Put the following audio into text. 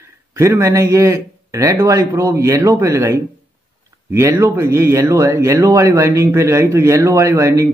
फिर मैंने ये रेड वाली प्रोब येलो पे लगाई, येलो पे, ये येलो है, येलो वाली वाइंडिंग पे लगाई तो येलो वाली वाइंडिंग।